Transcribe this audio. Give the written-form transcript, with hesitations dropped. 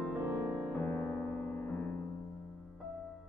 (no speech)